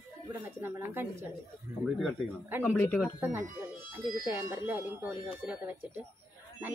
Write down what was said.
ഇവിടെ വെച്ച് നമ്മൾ കണ്ടിച്ച് കളയും. കംപ്ലീറ്റ് കട്ട് ചെയ്യണം. കംപ്ലീറ്റ് മൊത്തം കണ്ടിച്ച് കളയും. അതിന്റെ ഇത് ചേമ്പറിലോ അല്ലെങ്കിൽ പോളി ഹൗസിലോ ഒക്കെ വെച്ചിട്ട്.